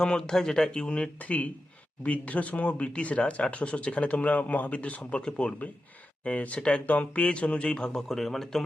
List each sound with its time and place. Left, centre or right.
0.0 s speech: centre
1.2 s speech: left; by 8.6 s centre